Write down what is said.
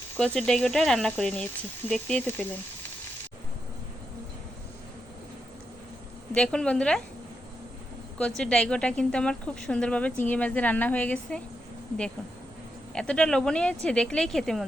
কচুর ডাইগোটা রান্না করে নিয়েছি, দেখতেই তো পেলেন। দেখুন বন্ধুরা, কচুর ডাইগোটা কিন্তু আমার খুব সুন্দরভাবে চিংড়ি মাছ দিয়ে রান্না হয়ে গেছে। দেখুন এতটা লোভনীয় হচ্ছে, দেখলেই খেতে মন।